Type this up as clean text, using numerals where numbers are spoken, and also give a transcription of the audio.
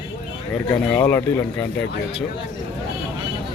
ఎవరికైనా కావాలంటే ఇలా కాంటాక్ట్ చేయొచ్చు.